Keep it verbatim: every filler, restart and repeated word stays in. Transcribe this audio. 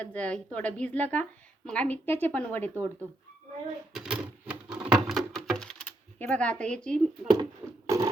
थोडं भिजलं का मग आम्ही त्याचे पण वडे तोडतो. हे बघा, आता याची.